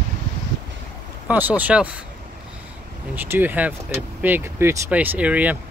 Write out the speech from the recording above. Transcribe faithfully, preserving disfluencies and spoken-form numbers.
Parcel shelf, and you do have a big boot space area.